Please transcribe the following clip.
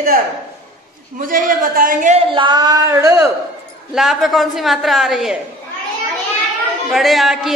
इधर मुझे ये बताएंगे, लाड़, ला पे कौन सी मात्रा आ रही है? बड़े आ की।